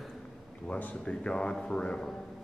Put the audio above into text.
Blessed be God forever.